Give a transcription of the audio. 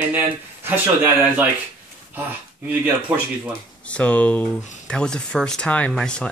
And then I showed Dad and I was like, you need to get a Portuguese one. So that was the first time I saw